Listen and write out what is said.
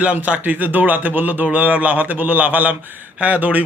চাকরিতে দৌড়াতে বললো দৌড়ালাম, লাফাতে বললো লাফালাম, হ্যাঁ দৌড়ি।